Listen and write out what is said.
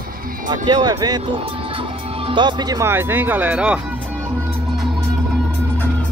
Aqui é o evento top demais, hein, galera, ó.